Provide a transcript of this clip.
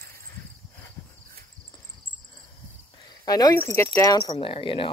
I know you can get down from there, you know.